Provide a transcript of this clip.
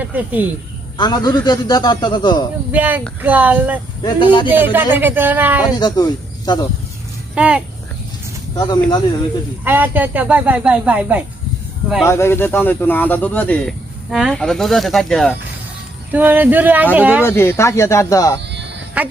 তেতি। আনা দুধ তে তুই দাতা আত্তা তো। ব্যাঙ্কাল। এ, তা লাঠি নিজে কথা কেতে না। লাঠি দা তুই সাদো। হ্যাঁ। সাদো আমি লাঠি দে তুই। আচ্ছা আচ্ছা, bye bye bye bye bye bye. Bye bye দে তাহলে তো না আদা দুধ দে। হ্যাঁ। আদা দুধ দে তাক। তোমার দূর আগে। আদা দুধ দে তাকিয়া তার দা।